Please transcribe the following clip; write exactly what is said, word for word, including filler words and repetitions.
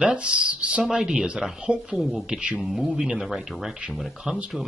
That's some ideas that I'm hopeful will get you moving in the right direction when it comes to